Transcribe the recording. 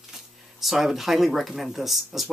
So I would highly recommend this as well.